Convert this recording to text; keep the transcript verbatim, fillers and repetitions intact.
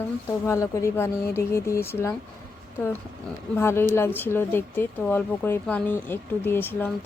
তো ভালো করে বানিয়ে রেখে দিয়েছিলাম। তো ভালোই লাগছিল দেখতে। তো অল্প করে পানি একটু দিয়েছিলাম।